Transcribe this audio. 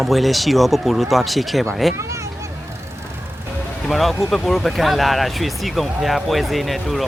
ပွဲလည်းရှိတော့ပပတို့သွားဖြစ်ခဲ့ပါတယ် ဒီမှာတော့အခုပပတို့ပုဂံလာတာရွှေစည်းခုံဘုရားပွဲဈေးနဲ့တူတော့။